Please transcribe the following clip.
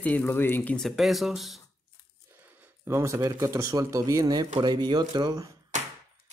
Lo doy en 15 pesos. Vamos a ver qué otro suelto viene. Por ahí vi otro.